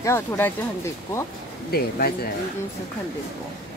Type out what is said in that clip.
도라지 환도 있고. 네, 맞아요. 임진숙 환도 있고.